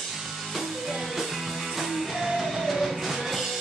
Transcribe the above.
Today, today, today.